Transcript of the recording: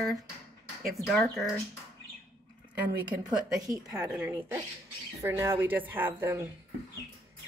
It's darker, and we can put the heat pad underneath it. For now, we just have them.